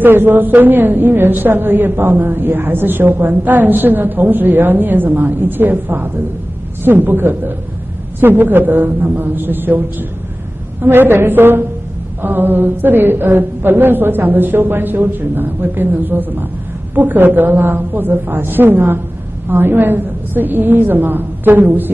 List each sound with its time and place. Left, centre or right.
0.0 s a woman's voice: right